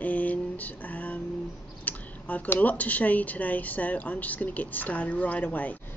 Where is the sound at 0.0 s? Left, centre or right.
Centre.